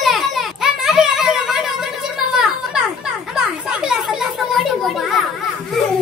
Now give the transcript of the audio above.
ஏ மாட்டு வந்து பிடிச்சிட்டு போவா. சைக்கிள்ல சந்தோஷமா ஓடி போவா.